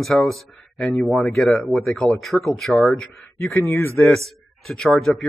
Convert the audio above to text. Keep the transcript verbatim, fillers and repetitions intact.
House and you want to get a what they call a trickle charge, you can use this to charge up your